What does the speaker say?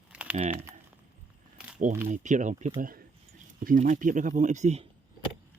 โอ้ในเพียบเลยผมเพียบเลย FC หน่อไม้เพียบเลยครับผม FC.